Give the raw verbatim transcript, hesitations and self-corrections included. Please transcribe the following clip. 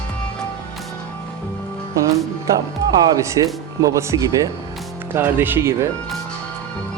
Bunun tam abisi, babası gibi, kardeşi gibi.